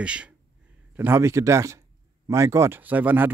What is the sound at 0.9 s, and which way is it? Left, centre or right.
Speech, right.